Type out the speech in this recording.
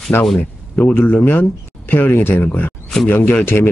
나오네. 요거 누르면 페어링이 되는 거야. 그럼 연결됨이.